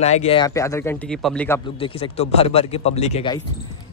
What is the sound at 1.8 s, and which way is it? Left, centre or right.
A man's voice, centre.